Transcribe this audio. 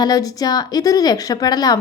ആലോചിച്ചാ ഇതൊരു രക്ഷപ്പെടലാ.